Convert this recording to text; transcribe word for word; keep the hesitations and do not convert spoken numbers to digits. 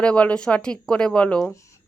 বলো, সঠিক করে বলো।